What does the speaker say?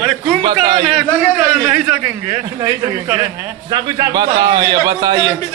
अरे कुंभकर्ण है, कुंभकर्ण नहीं जगेंगे, नहीं जगेंगे। जागो जागो। बताइए बताइए।